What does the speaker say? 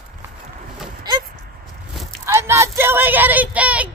I'm not doing anything!